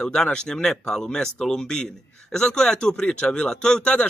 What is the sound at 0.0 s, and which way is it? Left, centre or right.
Speech, centre.